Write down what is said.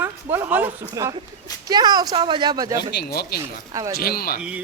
બોલો બોલો, ક્યાં આવશો? આવાજ આવાજ આવાજ. વોકિંગમાં. આવાજ. જીમમાં.